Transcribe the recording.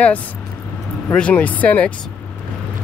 S, originally Cenex.